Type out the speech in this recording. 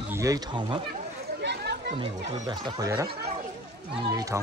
यही ठाउँमा कुनै होटल व्यवस्था खोजेर अनि यही ठाउँ।